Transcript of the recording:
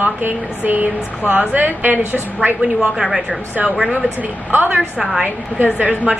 Blocking Zane's closet, and it's just right when you walk in our bedroom. So we're gonna move it to the other side because there's much